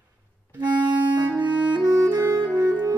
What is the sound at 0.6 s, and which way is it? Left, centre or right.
Clarinet, right.